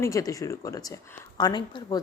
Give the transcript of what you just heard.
খেতে শুরু করেছে। অনেকবার।